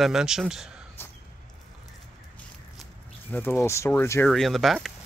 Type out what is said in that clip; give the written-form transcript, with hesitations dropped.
I mentioned. Another little storage area in the back.